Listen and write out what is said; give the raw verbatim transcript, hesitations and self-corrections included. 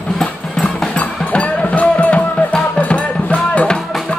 エーロゾルを埋め立て絶対。